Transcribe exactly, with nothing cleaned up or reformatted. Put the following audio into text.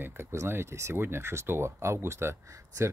Как вы знаете, сегодня, шестого августа, церковь